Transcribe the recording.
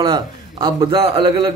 આ બધા અલગ અલગ.